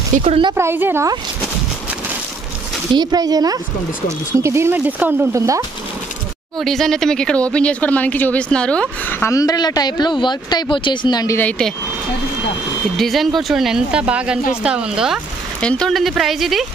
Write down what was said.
ఇక్కడున్న ప్రైజేనా? ఈ ప్రైజేనా? ఇంక దీని మీద డిస్కౌంట్ ఉంటుందా? డిజైన్ అయితే మీకు ఇక్కడ ఓపెన్ చేసి కూడా మనకి చూపిస్తున్నారు. అంబ్రెల్లా టైప్లో వర్క్ టైప్ వచ్చేసిందండి ఇదైతే. డిజైన్ కూడా చూడండి ఎంత బాగా అనిపిస్తా ఉందో. ఎంత ఉంటుంది ప్రైస్ ఇది?